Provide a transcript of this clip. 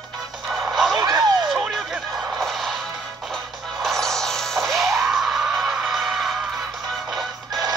波動拳、昇竜拳。